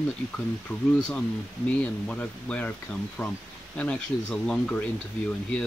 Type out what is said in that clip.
That you can peruse on me and where I've come from. And actually there's a longer interview in here.